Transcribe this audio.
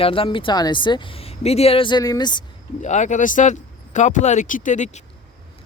Bir tanesi. Bir diğer özelliğimiz arkadaşlar, kapıları kilitledik.